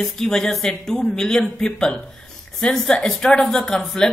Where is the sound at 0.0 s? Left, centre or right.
Centre.